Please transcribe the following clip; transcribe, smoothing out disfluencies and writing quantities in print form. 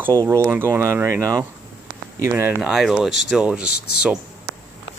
Coal rolling going on right now. Even at an idle, it's still just so.